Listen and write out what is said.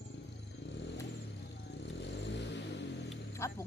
Apo.